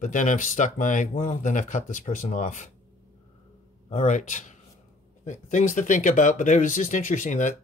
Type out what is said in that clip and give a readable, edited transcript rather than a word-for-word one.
But then I've stuck my, well, then I've cut this person off. All right. Things to think about, but it was just interesting that